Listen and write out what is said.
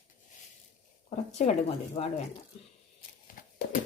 കുറച്ച് കടുക് മതി, ഒരുപാട് വേണ്ട.